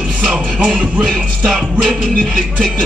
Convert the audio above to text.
Off on the rail, stop ripping if they take the.